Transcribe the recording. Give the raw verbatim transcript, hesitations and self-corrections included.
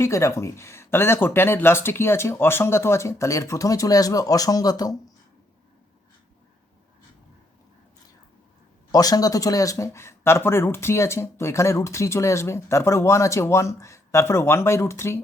ঠিক এরকমই। তাহলে দেখো, ট্যানের লাস্টে কী আছে? অসঙ্গত আছে। তাহলে এর প্রথমে চলে আসবে অসঙ্গত, অসঙ্গত চলে আসবে। তারপরে রুট থ্রি আছে, তো এখানে রুট থ্রি চলে আসবে। তারপরে ওয়ান আছে, ওয়ান, তারপরে one by root three.